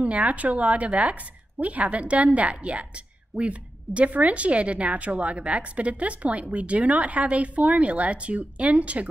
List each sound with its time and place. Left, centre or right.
0.0 s a woman's voice: right